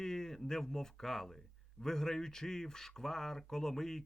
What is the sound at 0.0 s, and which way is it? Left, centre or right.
Speech, centre.